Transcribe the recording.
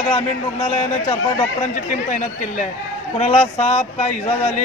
ग्रामीण रुग्णालयानं 4-5 डॉक्टरांची टीम तैनात केलेली आहे. कुणाला साप काय इजा झाली.